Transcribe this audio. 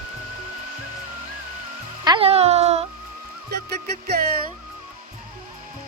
Hello.